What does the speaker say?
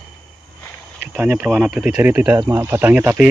Getahnya berwarna putih, jadi tidak cuma batangnya tapi